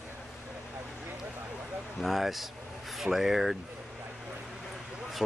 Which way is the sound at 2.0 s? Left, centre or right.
Centre.